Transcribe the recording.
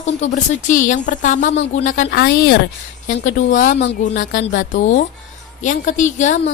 Untuk bersuci, yang pertama menggunakan air, yang kedua menggunakan batu, yang ketiga.